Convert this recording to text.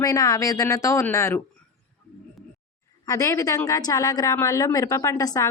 ఆవేదనతో ఉన్నారు. అదేవిధంగా చాలా గ్రామాల్లో మిరప పంట సాగు.